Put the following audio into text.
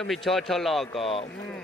Mi chocholoco.